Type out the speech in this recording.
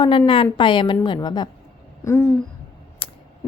อนานๆไปอะมันเหมือนว่าแบบ